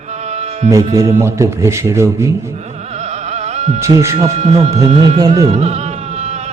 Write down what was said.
মেঘের মতো ভেসে রবি, যে স্বপ্ন ভেঙে গেল।